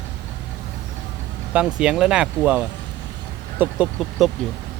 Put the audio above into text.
ฟังเสียงแล้วน่ากลัวว่ะ ตบตบตบตบอยู่